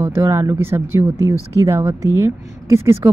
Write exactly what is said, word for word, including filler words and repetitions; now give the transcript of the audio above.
होते हैं और आलू की सब्जी होती है, उसकी दावत थी ये। किस किस को।